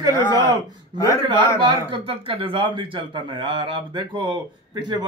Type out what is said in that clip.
का निजाम, लेकिन हर बार कुदरत का निजाम नहीं चलता ना यार। अब देखो पिछले।